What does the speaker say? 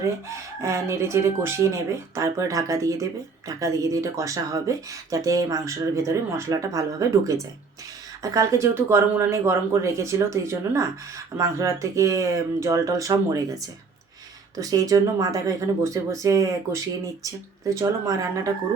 নেড়ে চেড়ে কষিয়ে নেবে, তারপরে ঢাকা দিয়ে দেবে। ঢাকা দিয়ে দিয়ে এটা কষা হবে যাতে মাংসটার ভেতরে মশলাটা ভালোভাবে ঢুকে যায়। আর কালকে যেহেতু গরম উনানে গরম করে রেখেছিলো, তো এই জন্য না মাংসটার থেকে জল টল সব মরে গেছে। তো সেই জন্য মা দেখো এখানে বসে বসে কষিয়ে নিচ্ছে। তো চলো মা রান্নাটা করুক।